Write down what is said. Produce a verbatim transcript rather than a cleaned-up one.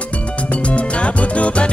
Na butu.